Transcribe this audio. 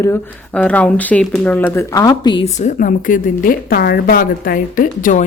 ഒരു റൗണ്ട് ഷേപ്പിലുള്ളത്, ആ പീസ് നമുക്ക് ഇതിന്റെ താഴ്ഭാഗത്തായിട്ട് ജോയിൻ.